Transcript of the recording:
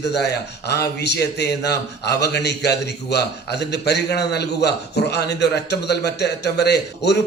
ആ വിഷയത്തെ നാം അവഗണിക്കാതിരിക്കുക, അതിന്റെ പരിഗണന നൽകുക. ഖുർആനിന്റെ ഒരറ്റം മുതൽ മറ്റേ അറ്റം വരെ ഒരു